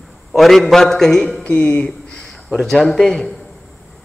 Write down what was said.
और एक बात कही कि और जानते हैं।